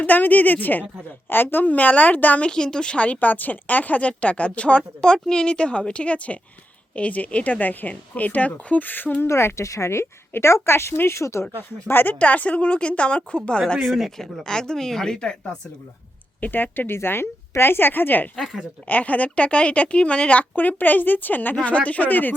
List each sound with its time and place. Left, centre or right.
0.0 s speech: left
2.5 s a woman's voice: centre; by 9.2 s left
9.2 s a woman's voice: left
11.9 s speech: left
12.2 s a woman's voice: left
13.9 s speech: centre
16.4 s speech: left